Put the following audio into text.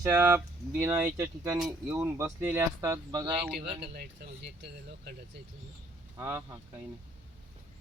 अशा बिनाईच्या ठिकाणी येऊन बसलेले असतात बघा. लाईट आहे बरं का, लाईट चांगली एक तर लोखंडाचं आहे तुझं. हा, काही नाही.